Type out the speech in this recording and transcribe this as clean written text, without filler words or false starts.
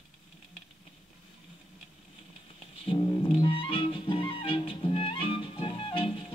(no speech)